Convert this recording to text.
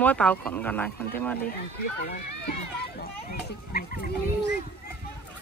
Mor i baggrunden godt nok, men det må lige.